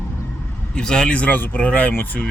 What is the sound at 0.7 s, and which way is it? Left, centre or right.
Speech, centre.